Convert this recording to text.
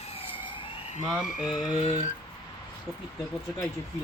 Mam kopitę, poczekajcie chwilę.